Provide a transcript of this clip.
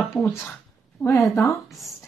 Poutre. وهذا.